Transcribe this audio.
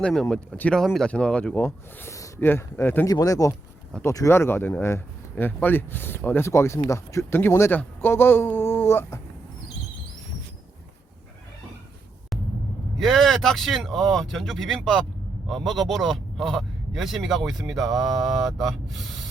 보내면 뭐 지랄합니다. 전화 와가지고. 예, 등기 보내고 또 주야를 가야 되네. 예, 빨리 let's go 하겠습니다. 등기 보내자. Go go. 예, 닥신 전주 비빔밥 먹어보러 열심히 가고 있습니다. 아따.